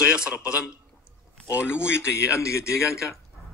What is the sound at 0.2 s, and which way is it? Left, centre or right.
Speech, centre.